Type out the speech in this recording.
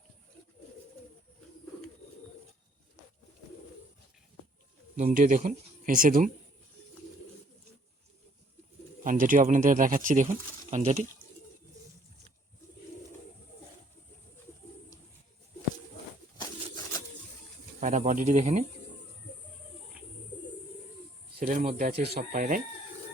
দুমটিও দেখুন, ফেঁসে দুম। পাঞ্জাটিও আপনাদের দেখাচ্ছি, দেখুন পাঞ্জাটি। পায়রা বডিটি দেখে নিন, সেটের মধ্যে আছে সব পায়রাই।